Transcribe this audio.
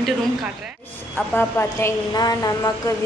Room காட்டுறேன். அப்போ பார்த்தீங்கன்னா நமக்கு.